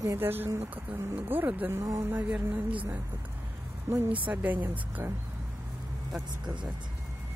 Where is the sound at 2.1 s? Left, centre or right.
Right.